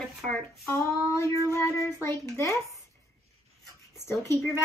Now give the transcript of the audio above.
Apart all your letters like this. Still keep your